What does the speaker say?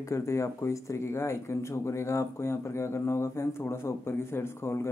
करते ही आपको इस तरीके का आइकन शो करेगा। आपको यहाँ पर क्या करना होगा फ्रेंड्स, थोड़ा सा ऊपर की साइड स्क्रॉल।